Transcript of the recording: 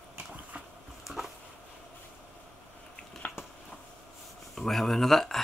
We have another.